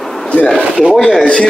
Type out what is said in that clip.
Mira, te voy a decir.